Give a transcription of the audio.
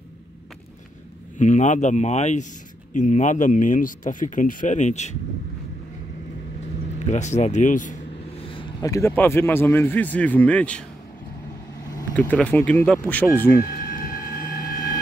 Nada mais e nada menos tá ficando diferente. Graças a Deus. Aqui dá para ver mais ou menos visivelmente, porque o telefone aqui não dá para puxar o zoom.